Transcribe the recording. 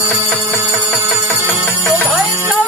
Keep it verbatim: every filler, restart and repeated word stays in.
तो भाई।